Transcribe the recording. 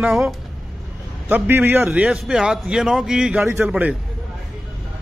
ना हो तब भी भैया रेस पे हाथ ये ना हो कि गाड़ी चल पड़े।